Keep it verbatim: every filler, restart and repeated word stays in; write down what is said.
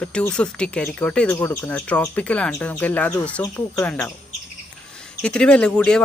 അപ്പോൾ ടു ഫിഫ്റ്റിക്കായിരിക്കോട്ടെ ഇത് കൊടുക്കുന്നത്. ട്രോപ്പിക്കലാണ്, നമുക്ക് എല്ലാ ദിവസവും പൂക്കളുണ്ടാവും. ഇത്തിരി വില കൂടിയ.